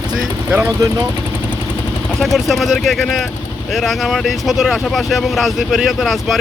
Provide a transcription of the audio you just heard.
বেড়ানোর জন্য। আশা করছি আপনাদেরকে এখানে এই রাঙামাটি সদরের আশেপাশে এবং রাজদ্বীপ এরিয়াতে রাজবাড়ি।